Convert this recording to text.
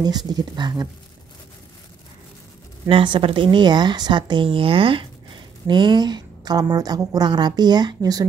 Ini sedikit banget. Nah, seperti ini ya satenya. Ini kalau menurut aku kurang rapi ya nyusun.